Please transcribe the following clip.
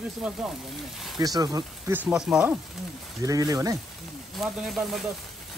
क्रिसमसमा हुन्छ नि। क्रिसमसमा हो झिलिमिली भने। उहाँ त नेपालमा त।